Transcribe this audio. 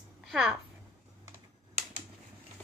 Half.